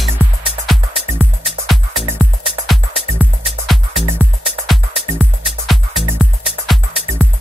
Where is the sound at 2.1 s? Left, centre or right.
Centre.